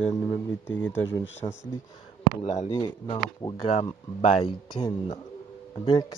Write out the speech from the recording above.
Li menm li te gentan jwenn chans li pou l ale nan pwogram Biden nan. Ebyen.